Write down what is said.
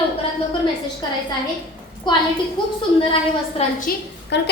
लवकरात लवकर मेसेज करायचा आहे. क्वालिटी खूप सुंदर आहे वस्त्रांची, कारण.